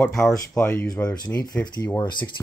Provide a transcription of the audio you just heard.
What power supply you use, whether it's an 850 or a 16.